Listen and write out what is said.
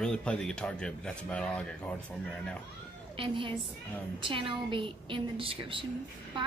Really play the guitar good, but that's about all I got going for me right now. And his channel will be in the description box.